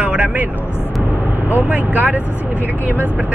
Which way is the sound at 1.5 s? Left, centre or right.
Right.